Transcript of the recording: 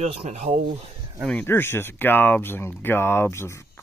Adjustment hole. I mean, there's just gobs and gobs of